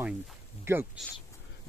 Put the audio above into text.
Goats.